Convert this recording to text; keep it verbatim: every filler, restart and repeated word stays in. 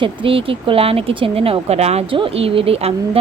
క్షత్రియ కులానికి చెందిన ఒక రాజు ఈ వీడి.